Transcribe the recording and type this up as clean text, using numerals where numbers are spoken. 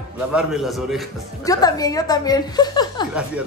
Lavarme las orejas. Yo también, yo también. Gracias.